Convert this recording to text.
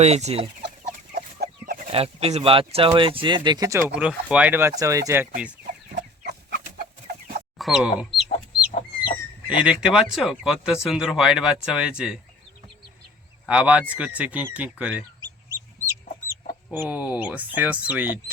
হয়েছে, এক পিস বাচ্চা হয়েছে, দেখেছো? পুরো হোয়াইট বাচ্চা হয়েছে এক পিস। দেখো, এই দেখতে পাচ্ছ কত সুন্দর হোয়াইট বাচ্চা হয়েছে, আওয়াজ করছে কিক কিক করে। ও সো সুইট।